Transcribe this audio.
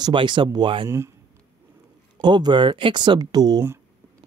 Y sub 1 over x sub 2.